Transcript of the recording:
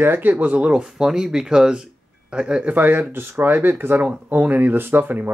Jacket was a little funny because if I had to describe it, because I don't own any of this stuff anymore.